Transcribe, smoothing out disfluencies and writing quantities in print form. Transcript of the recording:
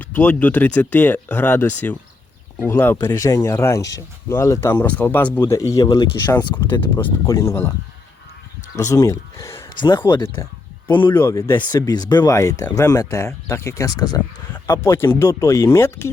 Вплоть до 30 градусів угла опереження раніше. Ну, але там розколбас буде і є великий шанс скрутити просто колінвала. Розуміли? Знаходите по нульові десь собі, збиваєте ВМТ, так як я сказав, а потім до тої метки.